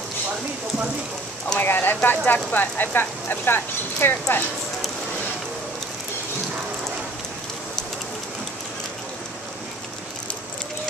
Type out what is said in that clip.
Oh my god, I've got duck butt. I've got carrot butts.